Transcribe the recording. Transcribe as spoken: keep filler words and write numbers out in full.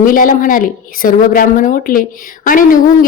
उर्मिलाला म्हणाले. सर्व ब्राह्मण उठले आणि निघून.